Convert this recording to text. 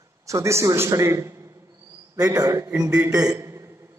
So this you will study later in detail.